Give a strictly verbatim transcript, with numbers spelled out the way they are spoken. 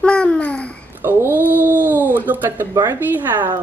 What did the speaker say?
Mama. Oh, look at the Barbie house.